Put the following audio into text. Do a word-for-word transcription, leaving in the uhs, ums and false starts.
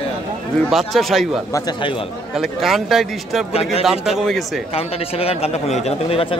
বাচ্চা সাইওয়াল, বাচ্চা সাইওয়াল। তাহলে কানটাই ডিস্টার্ব বলে কি দামটা কমে গেছে? কানটা ডিস্টার্বের কারণে দামটা কমে গেছে। না তো বাচ্চা।